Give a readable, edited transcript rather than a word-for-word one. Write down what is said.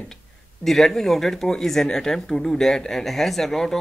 The Redmi Note 8 Pro is an attempt to do that and has a lot of